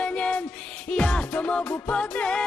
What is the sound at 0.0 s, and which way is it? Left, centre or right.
Music, left.